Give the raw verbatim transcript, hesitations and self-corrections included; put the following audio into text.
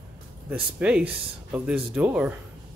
The space of this door.